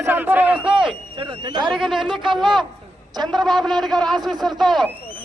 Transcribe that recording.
అందరూ వస్తే జరిగిన ఎన్నికల్లో చంద్రబాబు నాయుడు గారి ఆశీస్సులతో.